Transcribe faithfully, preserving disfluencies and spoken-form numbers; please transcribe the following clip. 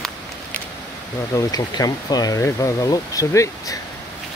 Had a little campfire here by the looks of it.